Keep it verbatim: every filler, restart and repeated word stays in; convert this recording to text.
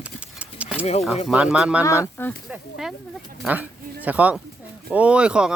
เอามันมันมันมัน อ่ะใส่ของโอ้ยของ.